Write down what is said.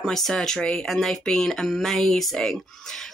My surgery, and they've been amazing.